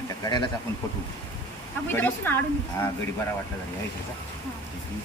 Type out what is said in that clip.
त्या गड्यालाच आपण पटू. आपण इथं बसून आडून. हा, गडी बरा वाटला जरा या इकडचा.